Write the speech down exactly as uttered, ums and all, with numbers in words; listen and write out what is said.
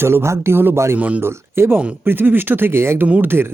জলভাগটি হলো বায়ুমণ্ডল এবং পৃথিবীপৃষ্ঠ থেকে একদম ঊর্ধ্বের।